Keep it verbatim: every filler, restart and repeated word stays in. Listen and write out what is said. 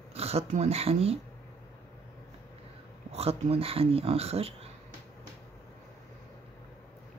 خط منحني وخط منحني آخر.